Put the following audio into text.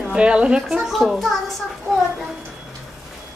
Ela já cansou. Essa gostosa, essa gorda.